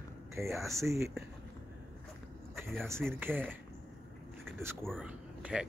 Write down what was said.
Can y'all see it? Can y'all see the cat? Look at the squirrel. Cat.